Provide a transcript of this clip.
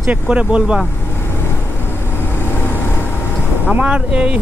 Check করে বলবা। আমার এই